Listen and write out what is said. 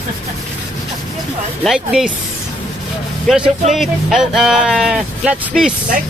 Like this. Pressure plate, clutch piece.